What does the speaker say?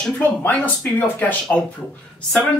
Inflow minus PV of cash outflow. 7.